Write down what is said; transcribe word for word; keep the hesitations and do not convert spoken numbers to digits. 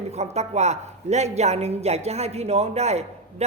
มีความตักวา และอย่างหนึ่งอยากจะให้พี่น้องได้